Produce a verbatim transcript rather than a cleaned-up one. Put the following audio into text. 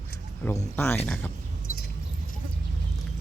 ลงใต้นะครับ